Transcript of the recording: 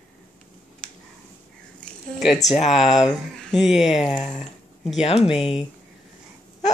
Good job. Yeah. Yummy.